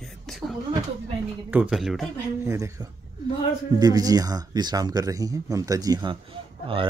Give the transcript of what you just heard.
देखो टोपी पहन ले बेटा। ये देखो बीबी जी यहाँ विश्राम कर रही हैं, ममता जी यहाँ।